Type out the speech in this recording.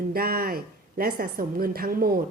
ได้ และสะสมเงินทั้งหมด